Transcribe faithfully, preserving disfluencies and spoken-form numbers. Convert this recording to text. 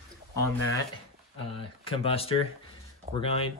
On that uh, combustor, we're going.